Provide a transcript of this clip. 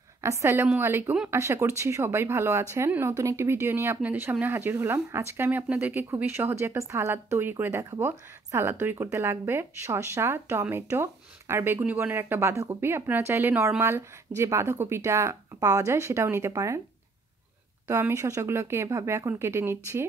আসসালামু আলাইকুম, আশা করছি সবাই ভালো আছেন। নতুন একটি ভিডিও নিয়ে আপনাদের সামনে হাজির হলাম। আজকে আমি আপনাদেরকে খুবই সহজে একটা সালাদ তৈরি করে দেখাবো। সালাদ তৈরি করতে লাগবে শসা, টমেটো আর বেগুনি বর্ণের একটা বাঁধাকপি। আপনারা চাইলে নর্মাল যে বাঁধাকপিটা পাওয়া যায় সেটাও নিতে পারেন। তো আমি শসাগুলোকে এভাবে এখন কেটে নিচ্ছি।